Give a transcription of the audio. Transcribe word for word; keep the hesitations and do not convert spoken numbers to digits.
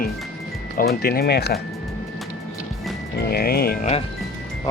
เอาวันตินให้แม่ค่ะ นี่ไงมา